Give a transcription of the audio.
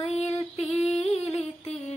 മയിൽ പീലി.